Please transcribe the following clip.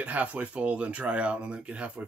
Get halfway full, then dry out, and then get halfway.